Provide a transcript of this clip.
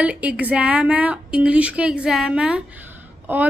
Exam है, English का exam है और।